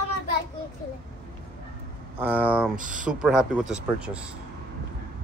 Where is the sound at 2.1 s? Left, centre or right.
Centre.